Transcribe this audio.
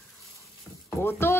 弟。